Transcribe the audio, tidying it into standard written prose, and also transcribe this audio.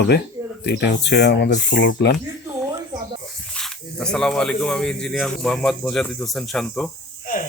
হবে। তো এটা হচ্ছে আমাদের ফ্লোর প্ল্যান। আসসালামু আলাইকুম, আমি ইঞ্জিনিয়ার মোহাম্মদ মোজাদ্দিদ হোসেন শান্ত।